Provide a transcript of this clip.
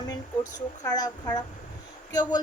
Comment করছো খারাপ খারাপ, কেউ।